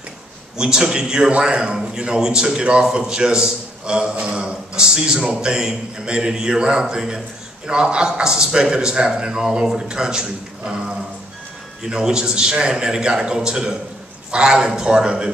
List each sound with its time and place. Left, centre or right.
0.6 s a man's voice: centre